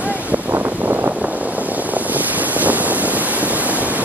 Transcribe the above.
(no speech)